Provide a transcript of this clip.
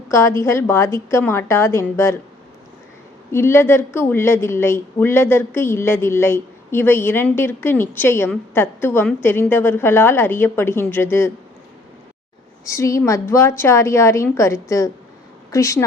துக்காதிகள் பாதிக்க மாட்டாதென்பர். இல்லதற்கு உள்ளதில்லை, உள்ளதற்கு இல்லதில்லை. இவை இரண்டிற்கு நிச்சயம் தத்துவம் தெரிந்தவர்களால் அறியப்படுகின்றது. ஸ்ரீ மத்வாச்சாரியாரின் கருத்து. கிருஷ்ணா.